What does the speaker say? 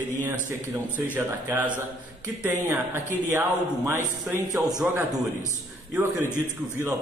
Experiência que não seja da casa, que tenha aquele algo mais frente aos jogadores. Eu acredito que o Vila